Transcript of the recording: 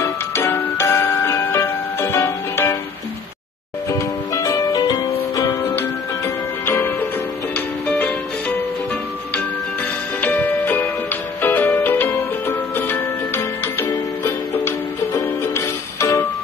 (no speech)